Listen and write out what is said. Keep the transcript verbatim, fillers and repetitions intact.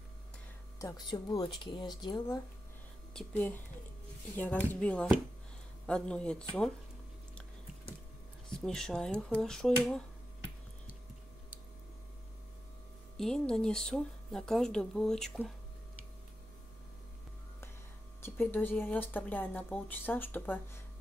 Так, все булочки я сделала. Теперь я разбила одно яйцо. Смешаю хорошо его. И нанесу на каждую булочку. Теперь, друзья, я оставляю на полчаса, чтобы